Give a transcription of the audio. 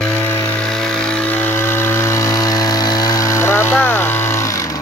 Merata.